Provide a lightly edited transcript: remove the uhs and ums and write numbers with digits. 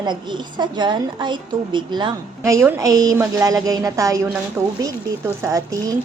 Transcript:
Nag-iisa dyan ay tubig lang. Ngayon ay maglalagay na tayo ng tubig dito sa ating